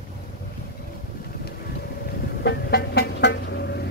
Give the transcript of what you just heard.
(no speech)